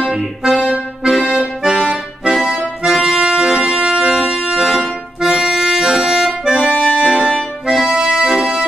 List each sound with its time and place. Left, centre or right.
0.0 s accordion: centre
8.3 s music: centre